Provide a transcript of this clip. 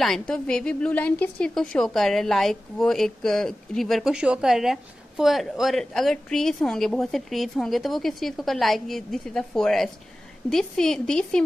Line, तो wavy blue line किस चीज़ को शो कर रहा है? लाइक वो एक रिवर को शो कर रहा है। और अगर ट्रीज होंगे, बहुत से ट्रीज होंगे, तो वो किस चीज़ को कर, like this is a forest. These.